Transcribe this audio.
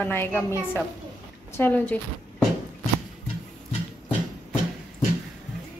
बनाएगा मीसम। चलो जी।